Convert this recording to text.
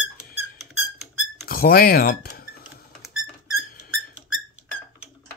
clamp.